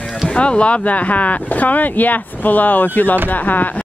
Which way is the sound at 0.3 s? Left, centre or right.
Left.